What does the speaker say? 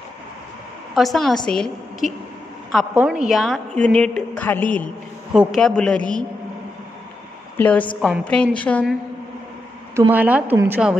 असा असेल की आपण या युनिट खालील व्होकॅब्युलरी प्लस कॉम्प्रिहेन्शन तुम्हाला तुमच्या.